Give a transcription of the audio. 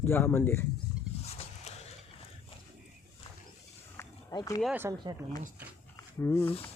જો આ મંદિર. અહીંથી આવે સનસેટ મસ્ત.